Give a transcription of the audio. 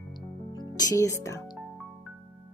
Чиста.